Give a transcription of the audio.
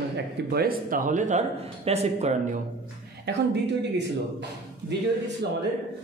Active voice, তাহলে তার passive করার নিয়ম। এখন দ্বিতীয়টি কী ছিল? দ্বিতীয়টি ছিল আমাদের।